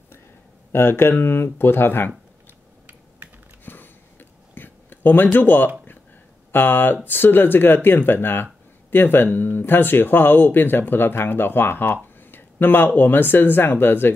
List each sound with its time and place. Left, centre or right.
0.7 s speech: left
3.6 s a sound: left
6.5 s speech: left